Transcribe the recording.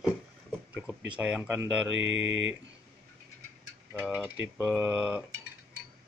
Cukup disayangkan dari tipe.